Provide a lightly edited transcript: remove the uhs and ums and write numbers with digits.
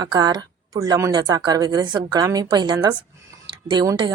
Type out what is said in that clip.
आकार, पुढला मुंड्याचा आकार वगैरे सगळा मी पहिल्यांदाच देऊन.